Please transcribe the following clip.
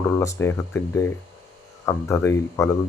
സ്നേഹത്തിന്റെ അന്ധതയിൽ പലതും.